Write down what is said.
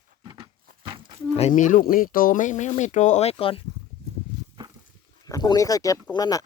ไหนมีลูกนี้โตไหมไม่โตเอาไว้ก่อน อ่ะพรุ่งนี้ค่อยเก็บตรงนั้นน่ะ